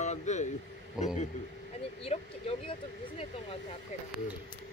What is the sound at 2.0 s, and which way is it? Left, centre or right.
Speech, left.